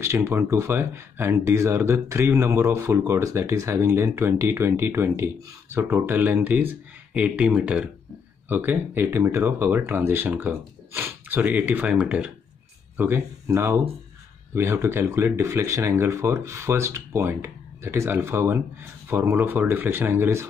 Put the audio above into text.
16.25, and these are the three number of full chords, that is having length 20, 20, 20. So total length is 80 meter. Okay, 80 meter of our transition curve, sorry, 85 meter. Okay, now we have to calculate deflection angle for first point, that is alpha 1. Formula for deflection angle is